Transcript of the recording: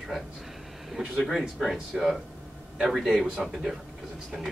Trends, which was a great experience. Every day was something different because it's the news.